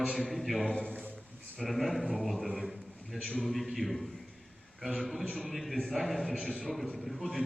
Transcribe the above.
Бачив відео, експеримент проводили для чоловіків. Каже, коли чоловік десь зайнятий, щось робить і приходить.